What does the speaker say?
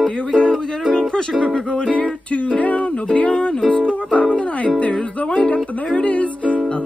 Here we go. We got a real pressure cooker going here. Two down, nobody on, no score, bottom of the ninth. There's the windup, and there it is. A